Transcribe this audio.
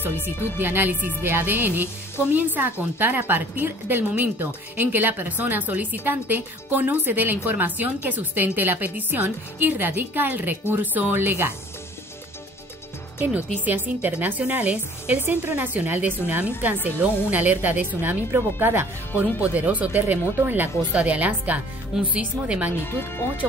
Solicitud de análisis de ADN comienza a contar a partir del momento en que la persona solicitante conoce de la información que sustente la petición y radica el recurso legal. En noticias internacionales, el Centro Nacional de Tsunami canceló una alerta de tsunami provocada por un poderoso terremoto en la costa de Alaska. Un sismo de magnitud 8.